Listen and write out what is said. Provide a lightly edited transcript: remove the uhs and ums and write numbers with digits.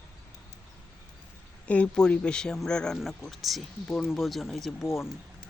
এই পরিবেশে আমরা রান্না করছি বনভোজন, এই যে বন।